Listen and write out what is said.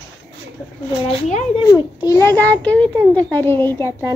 बड़ा भी है, इधर मिट्टी लगा के भी तो अंदर पानी नहीं जाता।